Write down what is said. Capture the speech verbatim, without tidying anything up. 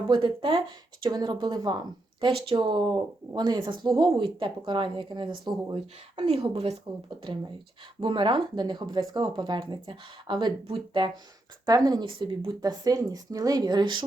Робити те, що вони робили вам. Те, що вони заслуговують, те покарання, яке вони заслуговують, вони його обов'язково отримають. Бумеранг до них обов'язково повернеться. А ви будьте впевнені в собі, будьте сильні, сміливі, рішучі.